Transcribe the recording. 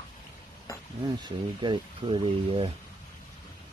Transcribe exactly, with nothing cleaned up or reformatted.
Yeah, so you get it pretty uh,